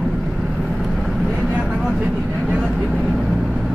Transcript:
你等我钱你，两个钱你。